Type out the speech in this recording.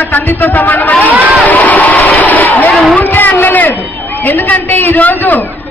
తండ్రితో సమానమని నేను ఊరికే అనలేదు. ఎందుకంటే ఈ రోజు